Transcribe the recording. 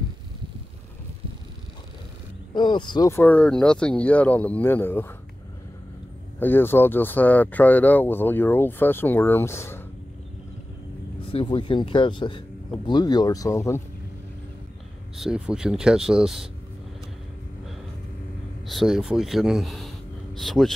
Well, so far nothing yet on the minnow. I guess I'll just try it out with all your old-fashioned worms. See if we can catch a bluegill or something. See if we can catch this. See if we can switch.